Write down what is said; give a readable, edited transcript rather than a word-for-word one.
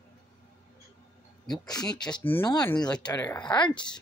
You can't just gnaw on me like that. It hurts.